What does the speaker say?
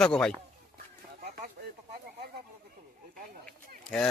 থাকো ভাই। হ্যাঁ।